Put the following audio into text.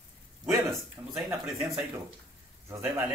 Buenas, estamos aí na presença aí do José Valério.